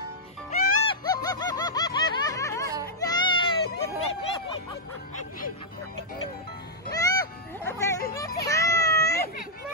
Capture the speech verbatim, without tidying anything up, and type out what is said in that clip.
Okay. Bye.